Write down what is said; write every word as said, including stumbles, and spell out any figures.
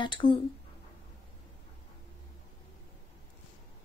Article.